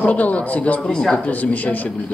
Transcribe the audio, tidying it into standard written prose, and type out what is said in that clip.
Продал акции «Газпрома», купил замещающие облигации.